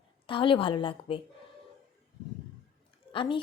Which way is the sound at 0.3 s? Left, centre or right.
Left.